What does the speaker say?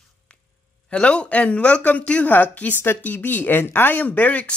Hello and welcome to Hakista TV, and I am very